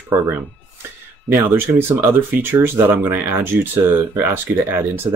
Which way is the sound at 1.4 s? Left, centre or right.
Right.